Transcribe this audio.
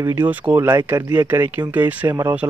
Videos को like कर दिया करें, क्योंकि इससे हमारा हौसला।